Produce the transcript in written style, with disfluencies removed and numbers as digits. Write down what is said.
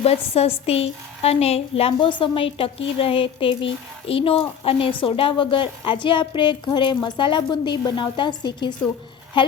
ખૂબ જ સસ્તી અને લાંબો સમય ટકી રહે તેવી ઈનો અને સોડા વગર આજે આપણે ઘરે મસાલા બુંદી બનાવતા શીખીશું.